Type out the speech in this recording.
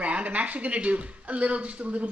Around. I'm actually going to do just a little.